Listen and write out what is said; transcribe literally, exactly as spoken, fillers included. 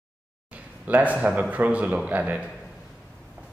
Let's have a closer look at it.